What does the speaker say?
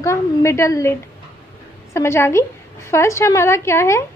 Middle lid. समझ आ गई? First हमारा क्या है?